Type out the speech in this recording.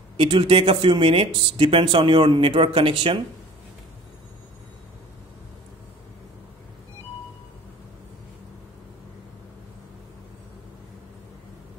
It will take a few minutes, depends on your network connection.